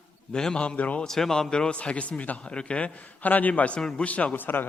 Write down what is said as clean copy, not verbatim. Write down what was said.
내 마음대로 제 마음대로 살겠습니다. 이렇게 하나님 말씀을 무시하고 살아가.